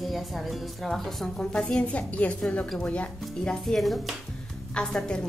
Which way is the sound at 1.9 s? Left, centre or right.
Centre.